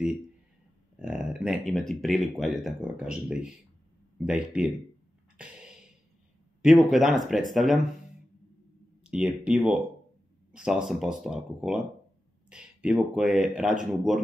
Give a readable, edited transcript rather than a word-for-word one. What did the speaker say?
Ne, imati priliku, ajde tako da kažem, da ih pijem. Pivo koje danas predstavljam je pivo sa 8% alkohola, pivo koje je rađeno u Gornjoj